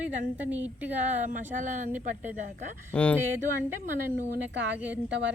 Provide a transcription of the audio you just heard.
ఇదంతా నీట్గా మసాలా అన్ని పట్టేదాకా, లేదు అంటే మన నూనె కాగేంత వరకు.